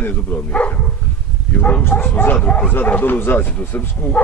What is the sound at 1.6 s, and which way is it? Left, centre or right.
A man's voice, left.